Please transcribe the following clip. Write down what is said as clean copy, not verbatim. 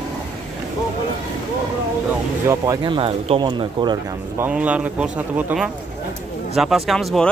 Yo'g'imiz yopiq ekan, mayli, u tomondan ko'rar ekanmiz. Ballonlarni ko'rsatib o'taman. Zapaskamiz bor.